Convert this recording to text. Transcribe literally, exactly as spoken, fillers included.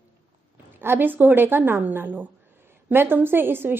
अब इस घोड़े का नाम ना लो। मैं तुमसे इस।